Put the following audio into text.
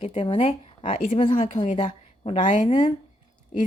그렇기 때문에 아, 이등변 삼각형이다. 라인은.